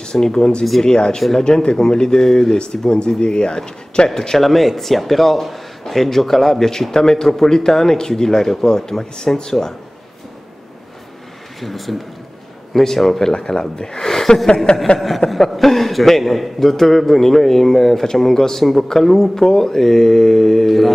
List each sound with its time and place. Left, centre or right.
0.0 s speech: left
4.4 s speech: centre
6.7 s a man's voice: centre
11.6 s a man's voice: centre
13.2 s speech: left
15.0 s a man's voice: centre
18.9 s a man's voice: centre